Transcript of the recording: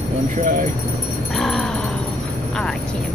One try. Oh, I can't.